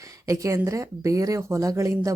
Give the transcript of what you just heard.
ಏಕೆ ಅಂದರೆ ಬೇರೆ ಹೊಲಗಳಿಂದ.